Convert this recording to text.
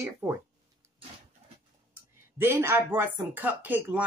Here for you. Then I brought some cupcake